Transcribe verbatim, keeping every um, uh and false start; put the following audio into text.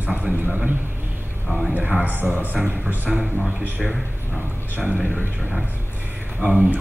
twenty eleven. Uh, it has uh, seventy percent of market share, uh, China Literature has. Um,